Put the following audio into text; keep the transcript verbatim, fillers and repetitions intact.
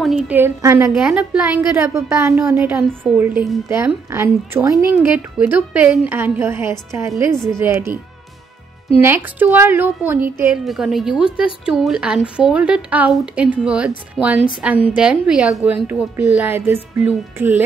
Ponytail and again applying a rubber band on it and folding them and joining it with a pin, and your hairstyle is ready. Next to our low ponytail, we're gonna use this tool and fold it out inwards once, and then we are going to apply this blue clip.